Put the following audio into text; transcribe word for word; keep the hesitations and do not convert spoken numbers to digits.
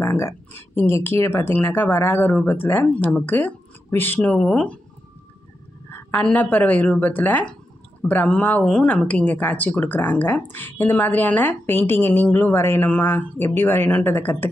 இங்கே கீழே பார்த்தீங்கன்னாக்கா வராக ரூபத்தில் நமக்கு விஷ்ணுவும் அன்னப்பறவை ரூபத்தில் பிரம்மாவும் நமக்கு இங்கே காட்சி கொடுக்குறாங்க. இந்த மாதிரியான பெயிண்டிங்கை நீங்களும் வரையணுமா, எப்படி வரையணுன்றதை கற்று.